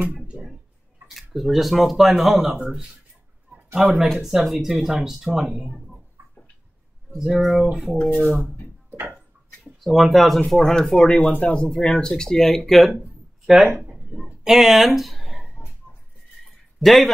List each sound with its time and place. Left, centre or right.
0.3 s a sound: right
1.0 s speech: centre
2.5 s speech: centre
7.2 s speech: centre
8.2 s speech: centre
8.9 s tick-tock: right
9.8 s speech: centre
10.6 s speech: centre
14.1 s a sound: centre
16.8 s speech: centre